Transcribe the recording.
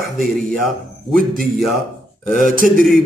تحضيرية وديه، تدريب.